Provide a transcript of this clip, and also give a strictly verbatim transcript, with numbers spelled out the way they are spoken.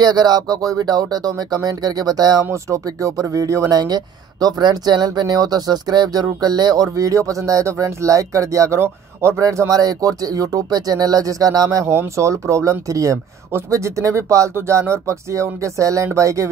अगर आपका कोई भी डाउट है तो हमें कमेंट करके बताएं, हम उस टॉपिक के ऊपर वीडियो बनाएंगे। तो फ्रेंड्स चैनल पे नए हो तो सब्सक्राइब जरूर कर ले और वीडियो पसंद आए तो फ्रेंड्स लाइक कर दिया करो। और फ्रेंड्स हमारा एक और यूट्यूब पे चैनल है जिसका नाम है home solve problem three M, उस पर जितने भी पालतू जानवर पक्षी है उनके cell and by के।